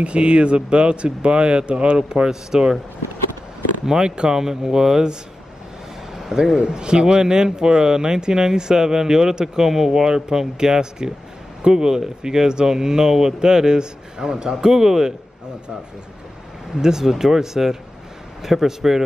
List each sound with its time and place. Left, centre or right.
0.0 s speech: right
2.0 s speech: right
4.3 s speech: centre
6.1 s a sound: centre
6.5 s speech: right
16.7 s speech: centre